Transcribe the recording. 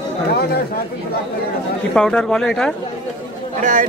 কি পাউডার বলে এটা? এটা।